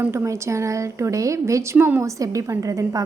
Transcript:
To my channel. Today veg momos எப்படி பண்ணுறதுன்னு பார்க்க.